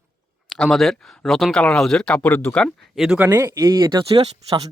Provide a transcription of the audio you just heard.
আমাদের রতন কালার হাউসের কাপড়ের দোকান। এই দোকানে এটা হচ্ছে 67।